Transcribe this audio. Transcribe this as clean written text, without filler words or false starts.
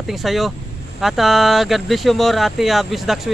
Sa'yo. At God bless you more, Ate Bisdak.